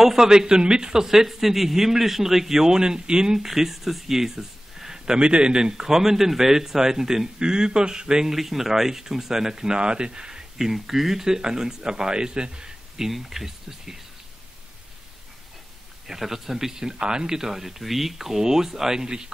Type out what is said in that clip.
Auferweckt und mitversetzt in die himmlischen Regionen in Christus Jesus, damit er in den kommenden Weltzeiten den überschwänglichen Reichtum seiner Gnade in Güte an uns erweise in Christus Jesus. Ja, da wird so ein bisschen angedeutet, wie groß eigentlich